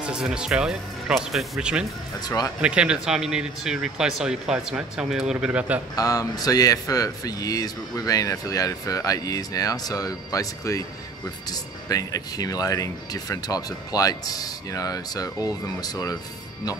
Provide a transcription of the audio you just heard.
In Australia, CrossFit Richmond. That's right. And it came to the time you needed to replace all your plates, mate. Tell me a little bit about that. So yeah, for years, we've been affiliated for 8 years now. So basically, we've just been accumulating different types of plates, you know, so all of them were sort of not